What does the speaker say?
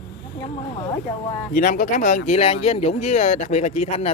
Nhắm mắm mỡ cho qua. Dì Năm có cảm ơn chị Lan với anh Dũng với đặc biệt là chị Thanh.